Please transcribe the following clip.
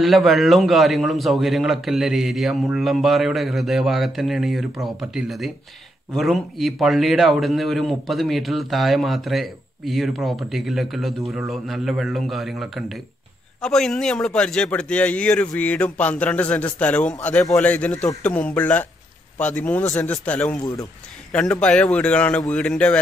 നല്ല വെള്ളവും കാര്യങ്ങളും സൗകര്യങ്ങളൊക്കെ ഉള്ള ഒരു ഏരിയ. മുള്ളമ്പാറയുടെ ഹൃദയഭാഗത്ത് തന്നെയാണ് ഈ ഒരു പ്രോപ്പർട്ടി ഉള്ളത്. വെറും ഈ പള്ളിയുടെ അവിടുന്ന് ഒരു 30 മീറ്ററിൽ താഴെ മാത്രമേ ഈ ഒരു പ്രോപ്പർട്ടിക്കുള്ളൊക്കെയുള്ള ദൂരമുള്ളൂ. നല്ല വെള്ളവും കാര്യങ്ങളൊക്കെ ഉണ്ട്. അപ്പോൾ ഇന്ന് നമ്മൾ പരിചയപ്പെടുത്തിയ ഈ ഒരു വീടും 12 സെൻറ്റ് സ്ഥലവും അതേപോലെ ഇതിന് തൊട്ട് മുമ്പുള്ള 13 സെൻറ്റ് സ്ഥലവും വീടും രണ്ടും പഴയ വീടുകളാണ്. വീടിന്റെ